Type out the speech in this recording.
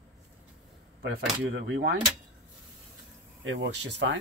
But if I do the rewind, it works just fine.